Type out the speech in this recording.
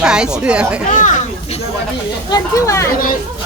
ขายเสื้อ เพิ่นคือว่า